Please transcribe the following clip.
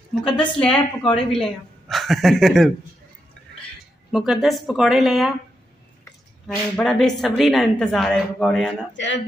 मुकद्दस ले आ, पकौड़े भी ले आ। मुकद्दस पकौड़े ले आ। हाय, बड़ा बेसब्री नाल इंतजार है पकौड़ियां दा।